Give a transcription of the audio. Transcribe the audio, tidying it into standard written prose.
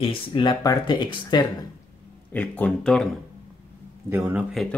Es la parte externa, el contorno de un objeto.